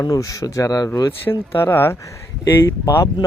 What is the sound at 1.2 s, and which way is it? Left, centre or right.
Speech, left.